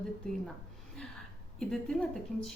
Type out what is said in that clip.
Дитина. І дитина таким